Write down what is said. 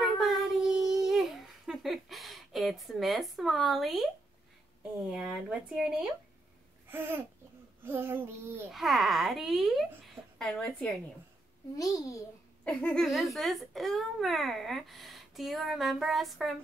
Everybody! It's Miss Molly, and what's your name? Mandy. Hattie. And what's your name? Me. This is Oomer. Do you remember us from